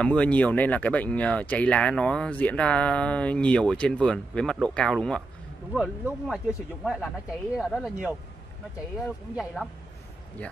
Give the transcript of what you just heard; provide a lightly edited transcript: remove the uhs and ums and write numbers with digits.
Mưa nhiều nên là cái bệnh cháy lá nó diễn ra nhiều ở trên vườn với mật độ cao đúng không ạ? Đúng rồi, lúc mà chưa sử dụng ấy là nó cháy rất là nhiều, nó cháy cũng dày lắm. Dạ.